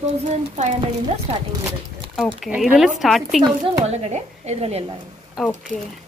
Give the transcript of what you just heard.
1500 ಇಂದ ಸ್ಟಾರ್ಟಿಂಗ್ ಇರುತ್ತೆ. ಓಕೆ, ಇದೆಲ್ಲ ಸ್ಟಾರ್ಟಿಂಗ್. 1000 ಒಳಗಡೆ ಇದರಲ್ಲಿ ಎಲ್ಲ. ಓಕೆ.